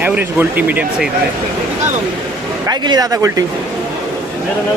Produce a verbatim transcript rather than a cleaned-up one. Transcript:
Average गोल्टी medium size. काय गेली दादा गोल्टी?